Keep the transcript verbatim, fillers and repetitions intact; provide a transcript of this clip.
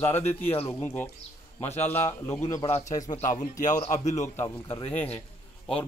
नज़ारा देती है लोगों को। माशाअल्लाह लोगों ने बड़ा अच्छा इसमें ताउन किया और अब भी लोग ताउन कर रहे हैं। और।